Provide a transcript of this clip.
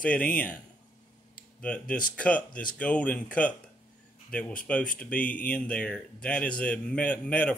Fit in. This cup, this golden cup that was supposed to be in there, that is a metaphor.